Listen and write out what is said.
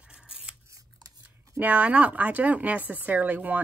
Now, I don't necessarily want